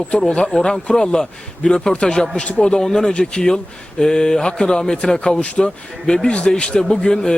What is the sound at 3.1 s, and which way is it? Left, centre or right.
Speech, left.